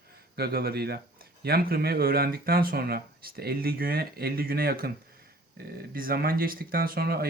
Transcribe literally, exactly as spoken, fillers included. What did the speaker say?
Gagalarıyla. Yem kırmayı öğrendikten sonra işte elli güne elli güne yakın bir zaman geçtikten sonra.